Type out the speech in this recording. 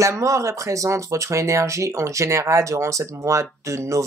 La mort représente votre énergie en général durant ce mois de novembre.